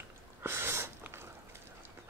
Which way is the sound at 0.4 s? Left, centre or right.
Right.